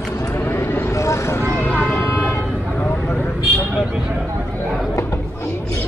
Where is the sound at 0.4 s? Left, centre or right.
Left.